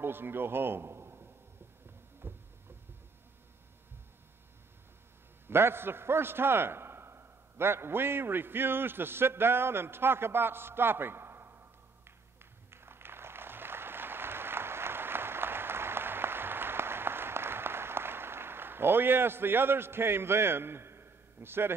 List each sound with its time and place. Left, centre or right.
0.0 s a man's voice: right
2.2 s a sound: right
5.5 s a man's voice: right
12.7 s applause: right